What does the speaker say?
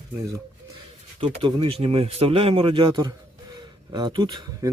Знизу. Тобто в нижній ми вставляємо радіатор, а тут він.